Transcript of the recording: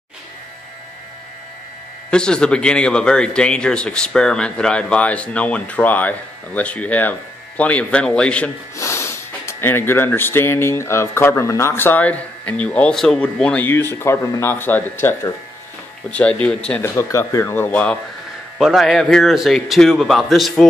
This is the beginning of a very dangerous experiment that I advise no one try unless you have plenty of ventilation and a good understanding of carbon monoxide, and you also would want to use a carbon monoxide detector, which I do intend to hook up here in a little while. What I have here is a tube about this full.